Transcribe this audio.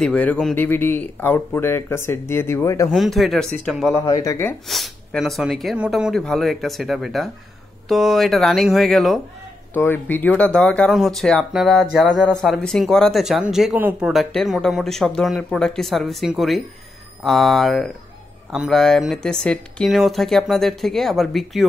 দিব, এরকম ডিভিডি আউটপুটের একটা সেট দিয়ে দিব। এটা home theatre system বলা হয় এটাকে, প্যানাসনিকের মোটামুটি ভালো একটা সেট আপ এটা। তো এটা রানিং হয়ে গেল। তো এই ভিডিওটা দেওয়ার কারণ হচ্ছে আপনারা যারা যারা সার্ভিসিং করাতে চান যে কোনো প্রোডাক্টের, মোটামুটি সব ধরনের প্রোডাক্টই সার্ভিসিং করি। আর আমরা এমনিতে সেট কিনেও থাকি আপনাদের থেকে, আবার বিক্রিও।